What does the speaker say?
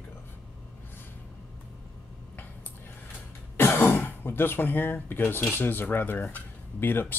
With this one here, because this is a rather beat up